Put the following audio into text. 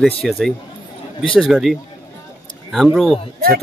उद्देश्य चाहिँ विशेष गरी हाम्रो क्षेत्र।